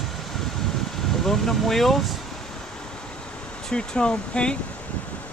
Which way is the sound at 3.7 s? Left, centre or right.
Centre.